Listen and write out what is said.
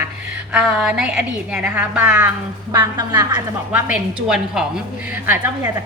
ในอดีตเนี่ยนะคะบางตำราเขาอาจจะบอกว่าเป็นจวนของเจ้าพญาจัก